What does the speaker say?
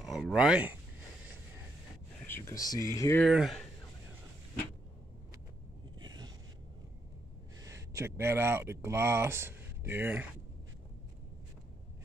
All right, as you can see here, check that out, the gloss there.